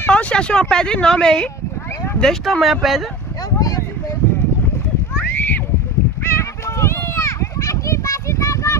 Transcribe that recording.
Oxe, achei uma pedra enorme aí. Desse tamanho a pedra. Eu vi. Aqui embaixo tá.